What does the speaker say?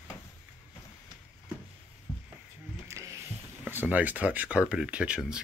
That's a nice touch, carpeted kitchens.